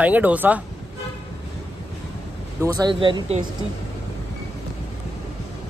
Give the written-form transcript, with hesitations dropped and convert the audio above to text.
खाएंगे dosa. Dosa is very tasty.